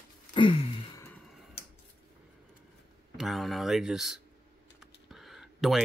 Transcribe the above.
I don't know. They just... Dwayne.